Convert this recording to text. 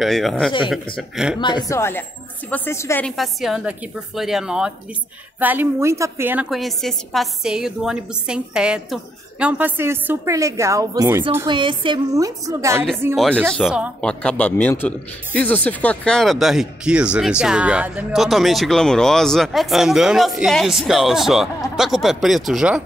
Aí, ó. Gente, mas olha, se vocês estiverem passeando aqui por Florianópolis, vale muito a pena conhecer esse passeio do ônibus sem teto. É um passeio super legal, vocês vão conhecer muitos lugares em um dia só. O acabamento. Isa, você ficou a cara da riqueza nesse lugar. Meu Totalmente amor. Glamurosa, É que você não viu meus andando e pés. descalço, ó. Tá com o pé preto já?